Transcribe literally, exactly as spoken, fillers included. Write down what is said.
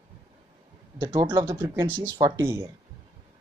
The total of the frequency is forty here.